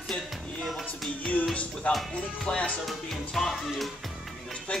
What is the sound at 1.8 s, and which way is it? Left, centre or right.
Speech, left.